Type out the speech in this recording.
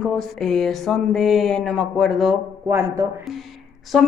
Son de no me acuerdo cuánto. Son